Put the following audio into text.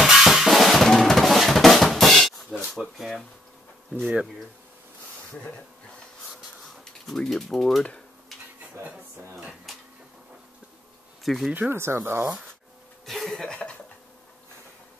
Is that a flip cam? Yep. Here. We get bored. That sound. Dude, can you turn that sound off?